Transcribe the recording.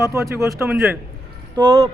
महत्त्वाची गोष्ट म्हणजे तो.